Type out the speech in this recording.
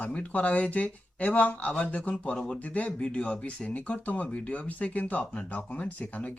Submit করা হয়েছে। এবং আবার দেখুন পরবর্তীতে বিডিও অফিসে, নিকটতম বিডিও অফিসে কিন্তু আপনার ডকুমেন্ট সেখানে।